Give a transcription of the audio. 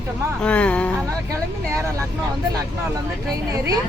அதனால கிளம்பி நேராக லக்னோ வந்து லக்னோல இருந்து ட்ரெயின் ஏறி.